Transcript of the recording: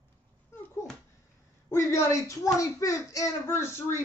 Oh, cool. We've got a 25th anniversary